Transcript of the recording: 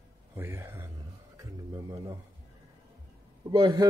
Oh yeah, I don't know. I can't remember now. My head.